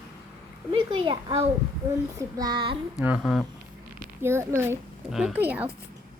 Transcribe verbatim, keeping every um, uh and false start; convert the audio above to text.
ไม่ก็อยากเอาเงินสิบล้าน อ่าฮะ เยอะเลย อ่า ไม่ก็อยากเอา